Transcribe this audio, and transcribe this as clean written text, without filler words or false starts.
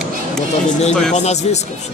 Bo to wymieni po nazwisku.